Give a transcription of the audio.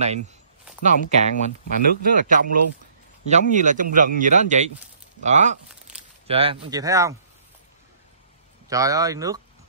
Này nó không cạn mà nước rất là trong luôn, giống như là trong rừng gì đó anh chị. Đó, trời, anh chị thấy không? Trời ơi, nước.